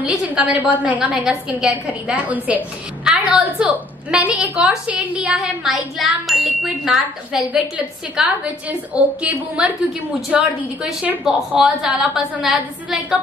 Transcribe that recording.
जिनका मैंने बहुत महंगा महंगा स्किन केयर खरीदा है उनसे। एंड ऑल्सो मैंने एक और शेड लिया है MyGlamm liquid matte velvet lipstick का, which is okay boomer, क्योंकि मुझे और दीदी को ये शेड बहुत ज्यादा पसंद आया। This is like a